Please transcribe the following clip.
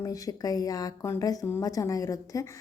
ಮೆಣಸಿನ್ಕಾಯಿ ಹಾಕ್ಕೊಂಡ್ರೆ ತುಂಬ ಚೆನ್ನಾಗಿರುತ್ತೆ.